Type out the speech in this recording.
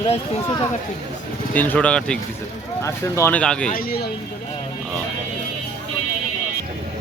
300 টাকা ঠিক দিছে। 300 টাকা ঠিক দিছে। আসছেন তো অনেক আগেই। ও।